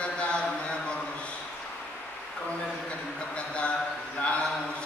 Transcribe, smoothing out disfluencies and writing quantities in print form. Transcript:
Kapikadahr mehkoaros, komwi me pil ketin kapikadahr lahng oh